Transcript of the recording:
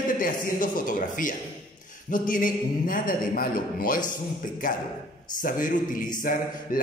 Haciendo fotografía. No tiene nada de malo, no es un pecado saber utilizar.